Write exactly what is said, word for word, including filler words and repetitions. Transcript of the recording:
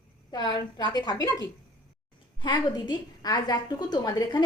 তার রাতে থাকবি নাকি? হ্যাঁ গো দিদি, আজ রাতটুকু তোমাদের এখানে।